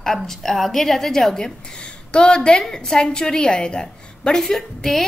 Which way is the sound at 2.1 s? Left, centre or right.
Left.